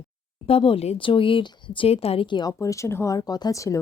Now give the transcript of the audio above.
দীপা বলে, জয়ীর যে তারিখে অপারেশন হওয়ার কথা ছিল।